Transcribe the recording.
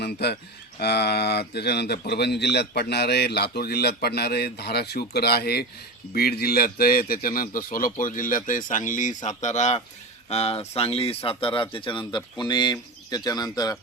त्याच्यानंतर परभणी जिल्ह्यात पडणार आहे, लातूर जिल्ह्यात पडणार आहे, धाराशिवकडं आहे, बीड जिल्ह्यात आहे, त्याच्यानंतर सोलापूर जिल्ह्यात आहे, सांगली, सातारा, त्याच्यानंतर पुणे, त्याच्यानंतर.